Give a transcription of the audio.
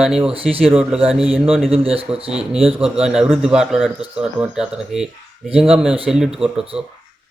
కానీ ఒక సీసీ రోడ్లు కానీ ఎన్నో నిధులు తీసుకొచ్చి నియోజకవర్గాన్ని అభివృద్ధి బాటలో నడిపిస్తున్నటువంటి అతనికి నిజంగా మేము సెల్యూట్ కొట్టవచ్చు.